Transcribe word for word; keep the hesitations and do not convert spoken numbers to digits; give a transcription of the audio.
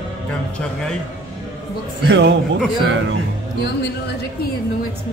Ten černej? Boxer. Jo, boxer, no. Jo, minule řekni jednou, jak jsme.